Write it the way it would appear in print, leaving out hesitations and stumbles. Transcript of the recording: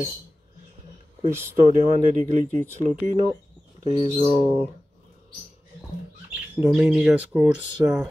Questo diamante di Glitizlutino preso domenica scorsa.